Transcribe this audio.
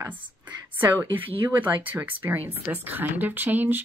So if you would like to experience this kind of change,